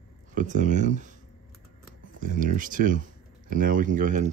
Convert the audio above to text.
Put them in, and there's two. And now we can go ahead and